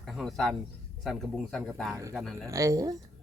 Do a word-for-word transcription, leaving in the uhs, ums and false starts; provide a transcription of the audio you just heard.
เฮาสั่นสั่นกระบุงสั่นกระตาคือกันนั่นแหละ เออ.